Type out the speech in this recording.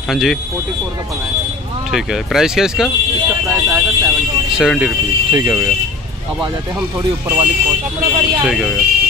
हाँ जी। 44 का पना है। ठीक है, प्राइस क्या है इसका? इसका प्राइस आएगा 70 रुपीज़। ठीक है भैया। अब आ जाते हैं हम थोड़ी ऊपर वाली कॉस्ट। ठीक है भैया।